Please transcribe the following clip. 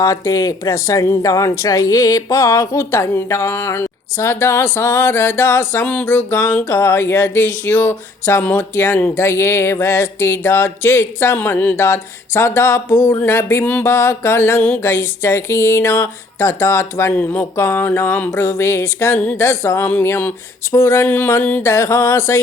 ते प्रसण्डान् श्रये पाहुतण्डान्। सदा शारदा संमृगाङ्काय दिश्यो समुत्यन्त एव स्थिता चेत् समन्तात् सदा पूर्णबिम्बा कलङ्कैश्च हीना तथा त्वन्मुखानां भ्रुवे स्कन्दसाम्यं स्फुरन्मन्दहासै।